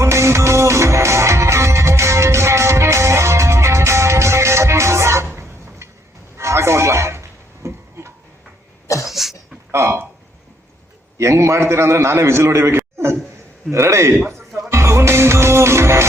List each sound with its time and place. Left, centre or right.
0.0 s music: right
6.3 s a sound: right
9.0 s cough: centre
9.7 s a sound: right
11.2 s a man's voice: right
14.3 s music: right